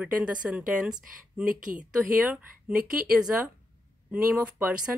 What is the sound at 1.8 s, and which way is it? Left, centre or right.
A woman's voice, right.